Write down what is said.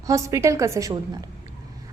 Hospital कसं शोधणार?